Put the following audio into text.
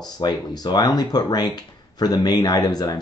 Slightly. So I only put rank for the main items that I'm